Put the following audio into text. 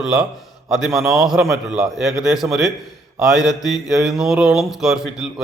അതിമനോഹരമായിട്ടുള്ള ഏകദേശം ഒരു 1700ഓളം സ്ക്വയർ ഫീറ്റിൽ.